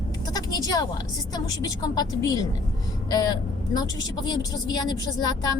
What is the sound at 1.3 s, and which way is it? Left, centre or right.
A woman's voice, centre.